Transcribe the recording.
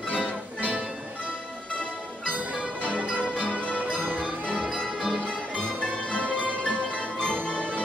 (no speech)